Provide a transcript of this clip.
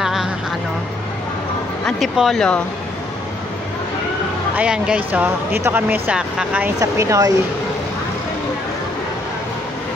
Ano, Antipolo. Ayan guys, oh. Dito kami sa kakain sa Pinoy.